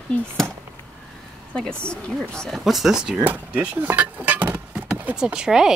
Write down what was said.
Piece. It's like a skewer set. What's this, dear? Dishes? It's a tray.